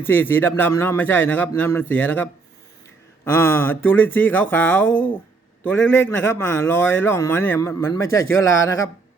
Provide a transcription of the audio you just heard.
ทรีย์สีดำๆนะไม่ใช่นะครับนั่นมันเสียนะครับ จุลินทรีย์ขาวๆตัวเล็กๆนะครับลอยล่องมาเนี่ยมันไม่ใช่เชื้อรานะครับ